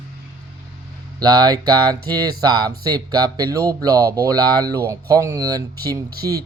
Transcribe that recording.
รายการที่ 30ครับเป็นรูปหล่อโบราณหลวงพ่อเงินพิมพ์ขี้